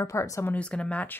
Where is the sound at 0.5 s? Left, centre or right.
Centre.